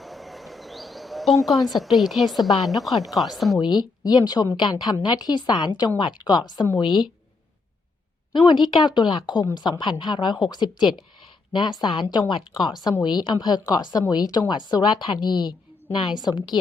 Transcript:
องค์กรสตรีเทศบาลนครเกาะสมุย เยี่ยมชมการทำหน้าที่ศาลจังหวัดเกาะสมุย เมื่อวันที่ 9 ตุลาคม 2567 ณ ศาลจังหวัดเกาะสมุย อำเภอเกาะสมุย จังหวัดสุราษฎร์ธานี นายสมเกียรติ